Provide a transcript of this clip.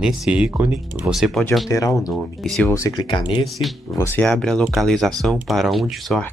Nesse ícone, você pode alterar o nome, e se você clicar nesse, você abre a localização para onde seu